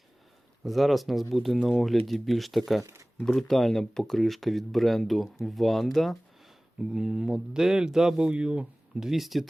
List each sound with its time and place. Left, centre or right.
0.6 s speech: centre
2.8 s a sound: right
3.2 s speech: centre
6.7 s speech: centre
9.0 s speech: centre